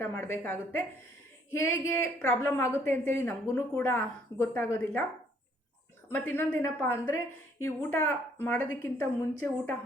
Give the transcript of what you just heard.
ಮಾಡಬೇಕಾಗುತ್ತೆ. ಹೇಗೆ ಪ್ರಾಬ್ಲಮ್ ಆಗುತ್ತೆ ಅಂತೇಳಿ ನಮಗೂ ಕೂಡ ಗೊತ್ತಾಗೋದಿಲ್ಲ. ಮತ್ತು ಇನ್ನೊಂದೇನಪ್ಪ ಅಂದರೆ, ಈ ಊಟ ಮಾಡೋದಕ್ಕಿಂತ ಮುಂಚೆ ಊಟ.